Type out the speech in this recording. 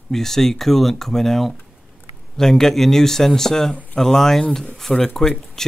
You see coolant coming out. Then get your new sensor aligned for a quick